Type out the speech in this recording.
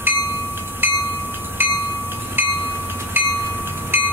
(no speech)